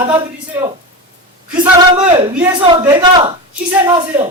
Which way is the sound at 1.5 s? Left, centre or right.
Centre.